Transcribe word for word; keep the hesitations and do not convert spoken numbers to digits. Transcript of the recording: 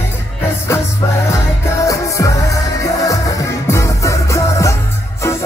That's my swagger, swagger.